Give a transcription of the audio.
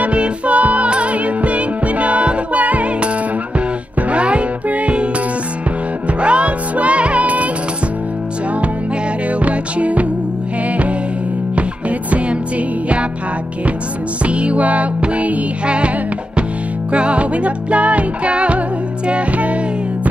Before you think we know the way, the right breeze, the road sways. Don't matter what you had. Let's empty our pockets and see what we have. Growing up like our dads.